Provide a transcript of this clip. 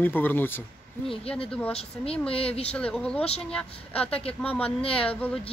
Повернуться? Ні, я не думала, що самі. Ми вішали оголошення, а так як мама не володіє.